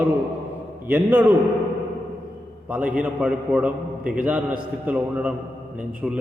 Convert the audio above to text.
వారు ఎన్నడూ బలహీన పడిపోవడం, దిగజారిన స్థితిలో ఉండడం నేను చూడలేదు.